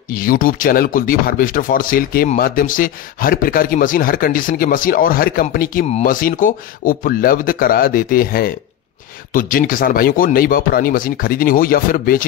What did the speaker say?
YouTube channel Kuldeep harvester for sale के माध्यम से हर प्रकार की मशीन, हर कंडीशन की मशीन और हर कंपनी की मशीन को उपलब्ध करा देते हैं। तो जिन किसान भाइयों को नई व पुरानी मशीन खरीदनी हो या फिर बेचनी।